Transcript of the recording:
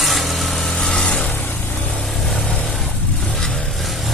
No.